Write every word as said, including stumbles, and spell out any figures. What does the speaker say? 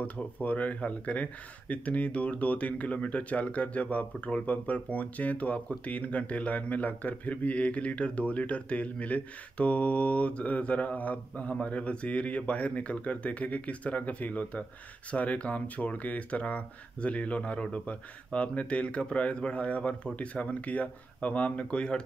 फ़ौरन हल करें। इतनी दूर दो तीन किलोमीटर चल कर जब आप पेट्रोल पंप पर पहुँचें तो आपको तीन घंटे लाइन में लगकर फिर भी एक लीटर दो लीटर तेल मिले तो ज़रा आप हमारे वज़ीर ये बाहर निकल कर देखें कि किस तरह का फ़ील होता है, सारे काम छोड़ के इस तरह ज़लील होना रोडों पर। आपने तेल का प्राइस बढ़ाया, one forty seven किया, अवाम ने कोई हड़।